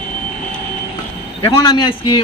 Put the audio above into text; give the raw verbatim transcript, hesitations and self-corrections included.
এখন আমি আজকে।